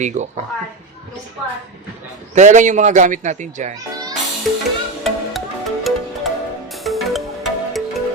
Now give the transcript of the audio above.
Ligo ka. Kaya lang yung mga gamit natin dyan.